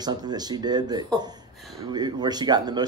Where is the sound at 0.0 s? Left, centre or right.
Centre.